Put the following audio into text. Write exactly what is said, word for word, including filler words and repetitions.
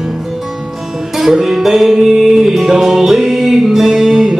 Pretty baby, don't leave me.